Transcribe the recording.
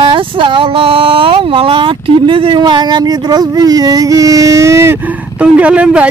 Masya Allah, malah adine sing mangan iki terus piye iki? Tunggale Mbak.